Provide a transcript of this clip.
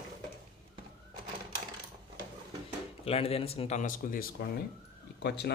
ఇలాంటిదైనా చిన్న టన్న స్కూల్ తీసుకోండి. ఈ కొచ్చిన.